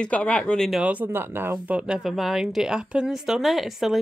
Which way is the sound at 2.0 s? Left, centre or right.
Centre.